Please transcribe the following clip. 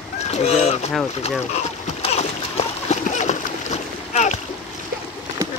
Chau chau, thau chau chau.